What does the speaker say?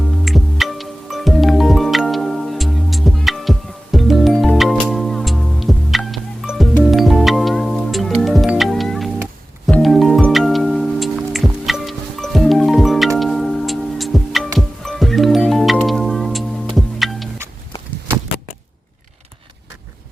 (no speech)